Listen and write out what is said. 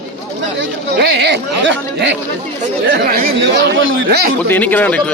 కొద్దిగా ఎన్నికి రండి.